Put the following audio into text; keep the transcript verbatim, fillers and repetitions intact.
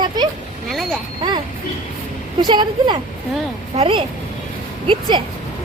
Happy? ನನಗ. ಹಾ, ಖುಷಿ ಆಗತ್ತಿಲ್ಲ? ಭಾರಿ ಗಿಚ್ಚೆ.